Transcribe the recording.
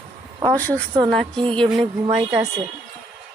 অসুস্থ নাকি এমনি ঘুমাইতাছে।